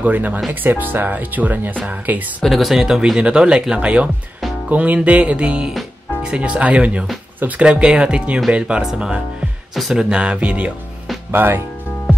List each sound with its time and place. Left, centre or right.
0.0 s speech: right
2.4 s speech: centre
11.3 s speech: right